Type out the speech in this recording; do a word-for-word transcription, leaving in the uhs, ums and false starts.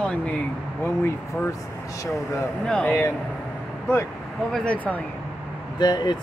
Telling me when we first showed up. No. And look. What was I telling you? That it's.